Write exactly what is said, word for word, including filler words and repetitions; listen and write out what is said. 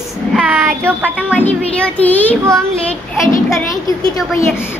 जो पतंग वाली वीडियो थी वो हम लेट एडिट कर रहे हैं क्योंकि जो भैया।